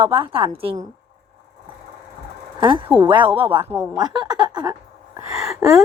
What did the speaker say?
ปะถามจริง ฮะหูแว่วเปล่าวะงงวะ